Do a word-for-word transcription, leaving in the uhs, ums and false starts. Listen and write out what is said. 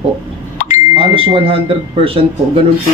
Po. Halos one hundred percent po. Ganun po.